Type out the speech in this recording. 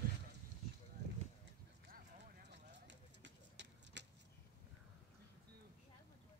2 for 2.